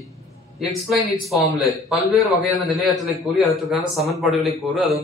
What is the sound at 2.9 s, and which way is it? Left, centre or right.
A man's voice, centre.